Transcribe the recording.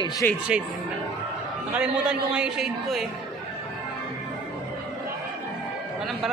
Shade, shade. Nakalimutan ko nga yung shade ko eh. Walang.